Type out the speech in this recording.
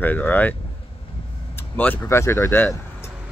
All right? Most professors are dead.